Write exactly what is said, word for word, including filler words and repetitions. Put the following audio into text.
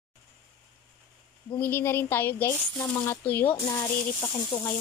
Bumili na rin tayo guys ng mga tuyo na riripakin ko ngayong